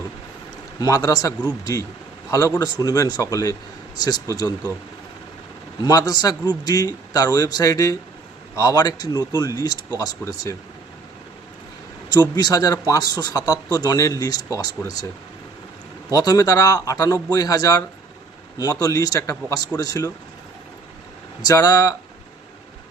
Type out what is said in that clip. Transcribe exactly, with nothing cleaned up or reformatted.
মাদ্রাসা group D, ভালো করে শুনবেন সকলে শেষ পর্যন্ত। মাদ্রাসা গ্রুপ ডি তার ওয়েবসাইটে আবার একটি নতুন লিস্ট প্রকাশ করেছে। চব্বিশ হাজার পাঁচশো সাতাত্তর জনের লিস্ট প্রকাশ করেছে। প্রথমে তারা আটানব্বই হাজার মতো লিস্ট একটা প্রকাশ করেছিল। যারা।